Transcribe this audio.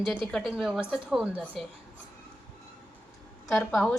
म्हणजे ती कटिंग व्यवस्थित होऊन जाते. तर पाहू.